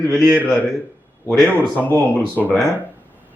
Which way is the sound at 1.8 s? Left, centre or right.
Left.